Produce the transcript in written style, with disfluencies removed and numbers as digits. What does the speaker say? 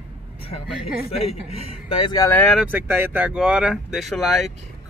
Então é isso aí. Então é isso, galera. Você que tá aí até agora, deixa o like.